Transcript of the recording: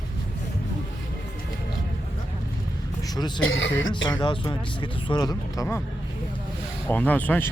Şurasını bitirelim. Sana daha sonra bisikleti soralım. Tamam mı? Ondan sonra.